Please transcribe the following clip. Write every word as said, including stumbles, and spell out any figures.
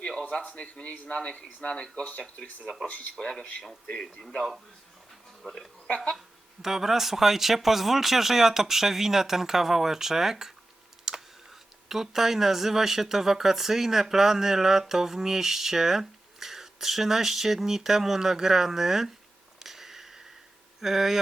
O zacnych, mniej znanych i znanych gościach, których chcę zaprosić, pojawiasz się ty. Dzień dobry. Dobra, słuchajcie, pozwólcie, że ja to przewinę ten kawałeczek. Tutaj nazywa się to Wakacyjne plany lato w mieście. trzynaście dni temu nagrany. E,